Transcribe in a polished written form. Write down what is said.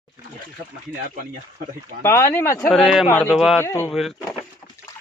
नहीं यार, पानी। पानी मच्छर। अरे मर्दवा, तू फिर।